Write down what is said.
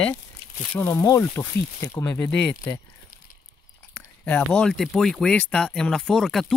Che sono molto fitte, come vedete. A volte poi questa è una forcatura.